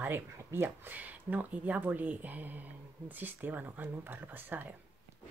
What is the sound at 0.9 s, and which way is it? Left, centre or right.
Speech, right.